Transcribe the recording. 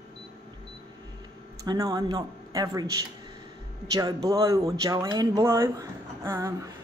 I know I'm not average Joe Blow or Joanne Blow.